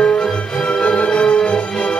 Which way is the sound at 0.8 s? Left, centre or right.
Left.